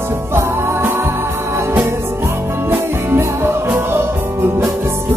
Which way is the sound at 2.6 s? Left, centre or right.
Right.